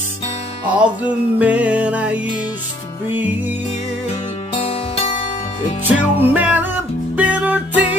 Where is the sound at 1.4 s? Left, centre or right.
Centre.